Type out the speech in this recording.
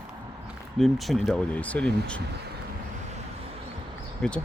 림춘이라고 되어 있어요. 림춘. 그죠?